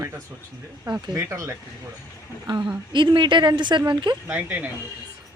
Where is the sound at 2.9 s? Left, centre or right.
Right.